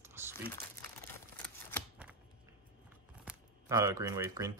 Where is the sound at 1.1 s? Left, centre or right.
Centre.